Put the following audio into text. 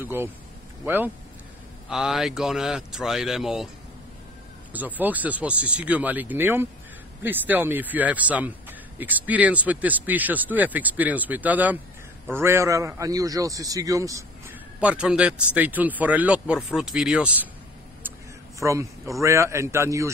To go. Well, I gonna try them all. So folks, this was Syzygium aligneum. Please tell me if you have some experience with this species. Do you have experience with other rarer, unusual Syzygiums? Apart from that, stay tuned for a lot more fruit videos from rare and unusual.